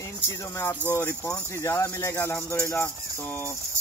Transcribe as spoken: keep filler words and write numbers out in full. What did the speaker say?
इन चीज़ों में आपको रिस्पॉन्स ही ज़्यादा मिलेगा अल्हम्दुलिल्लाह। तो।